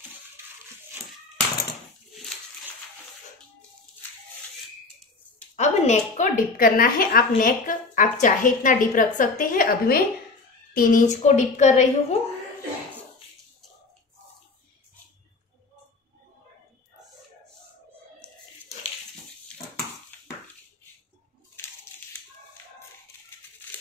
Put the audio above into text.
अब नेक को डिप करना है। आप नेक आप चाहे इतना डिप रख सकते हैं। अभी मैं 3 इंच को डिप कर रही हूँ।